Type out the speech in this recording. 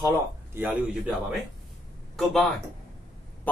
ခေါက်တော့ဒီဟာလေးကိုရွတ်ပြပါမယ်။ Goodbye.